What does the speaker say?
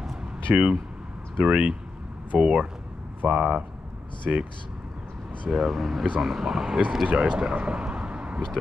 2, 3, 4, 5, 6, 7. It's on the bottom. It's down. It's